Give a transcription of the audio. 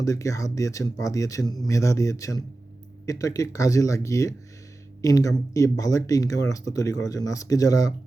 আমাদেরকে হাত দিয়েছেন, পা দিয়েছেন, মেধা দিয়েছেন, এটাকে কাজে লাগিয়ে ইনকাম, ভালো একটা ইনকামের রাস্তা তৈরি করার জন্য। আজকে যারা